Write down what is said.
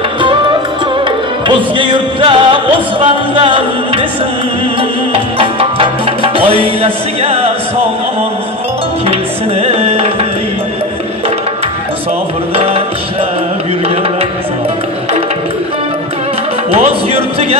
O'zga yurtda o'z bandam desin, oilasiga sog' omon kelsin ey. Musofirda ishlab yurganlar o'z yurtiga.